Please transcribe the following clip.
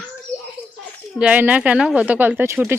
যায় না কেন, গতকাল তো ছুটি।